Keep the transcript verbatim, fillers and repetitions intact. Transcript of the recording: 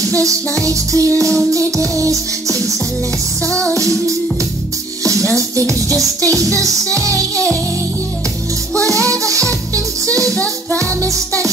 Sleepless nights, three lonely days since I last saw you. Now things just ain't the same. Whatever happened to the promise that